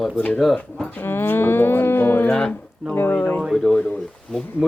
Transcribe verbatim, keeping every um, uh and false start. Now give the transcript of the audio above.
อยเพิ่นเด้อ อื บ่อันบ่อยนะ โดยโดย โดยโดยโดย